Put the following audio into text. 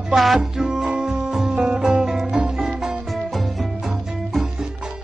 Partout.